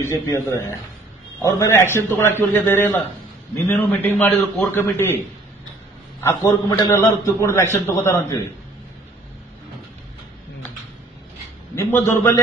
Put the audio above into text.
BJP ಅಂದ್ರೆ ಅವ್ರ ಮೇಲೆ ಆಕ್ಷನ್ ತಗೊಳಕ್ ಇವ್ರಿಗೆ ಧೈರ್ಯ ಇಲ್ಲ. ನಿನ್ನೇನು ಮೀಟಿಂಗ್ ಮಾಡಿದ್ರು ಕೋರ್ ಕಮಿಟಿ, ಆ ಕೋರ್ ಕಮಿಟಿಯಲ್ಲಿ ಎಲ್ಲರೂ ತಿಳ್ಕೊಂಡ್ರೆ ಆಕ್ಷನ್ ತಗೋತಾರ ಅಂತೇಳಿ. ನಿಮ್ಮ ದೌರ್ಬಲ್ಯ.